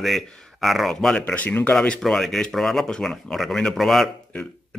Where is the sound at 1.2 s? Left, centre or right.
Centre.